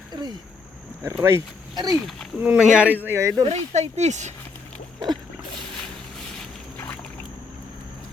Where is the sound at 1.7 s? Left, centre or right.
Right.